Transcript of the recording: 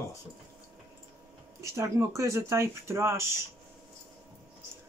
Isto alguma coisa está aí por trás.